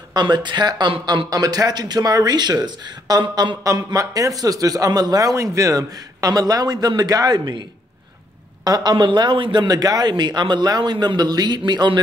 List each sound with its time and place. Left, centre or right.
0.1 s speech: right
1.3 s a man's voice: right
3.6 s a man's voice: right
8.6 s speech: right
9.7 s a man's voice: right